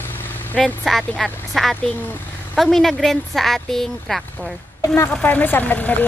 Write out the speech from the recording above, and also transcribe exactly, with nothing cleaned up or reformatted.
Rent sa ating sa ating pag may nag-rent sa ating tractor. Mga ka-farmers, um, nagmerienda.